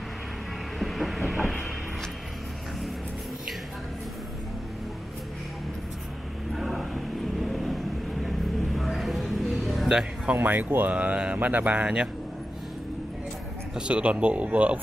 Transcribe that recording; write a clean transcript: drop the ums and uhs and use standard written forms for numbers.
Đây, khoang máy của Mazda 3 nhé. Thật sự toàn bộ ốc.